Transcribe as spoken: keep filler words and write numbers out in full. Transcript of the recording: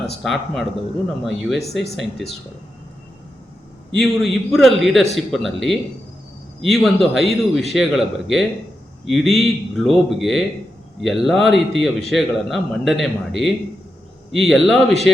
Start ಮಾಡಿದವರು ನಮ್ಮ U S A ಸೈಂಟಿಸ್ಟ್ಗಳು. ಇವರು ಇಬ್ಬರ ಲೀಡರ್ಶಿಪ್ನಲ್ಲಿ ಈ ಒಂದು ಐದು ವಿಷಯಗಳ ಬಗ್ಗೆ ಇಡೀ ಗ್ಲೋಬ್ಗೆ ಎಲ್ಲ ರೀತಿಯ ವಿಷಯಗಳನ್ನು ಮಂಡನೆ ಮಾಡಿ, ಈ ಎಲ್ಲ ವಿಷಯ.